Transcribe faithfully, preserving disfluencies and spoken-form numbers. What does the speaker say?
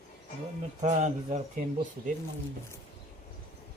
दोन मिनिट थांब, ही जरा थेंब बसू दे मग.